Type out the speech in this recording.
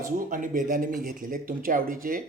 काजू आणि बेदाणे मी घेतलेले आहेत. तुमच्या आवडीचे.